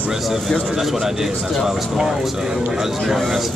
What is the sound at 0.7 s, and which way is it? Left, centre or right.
A man's voice, centre.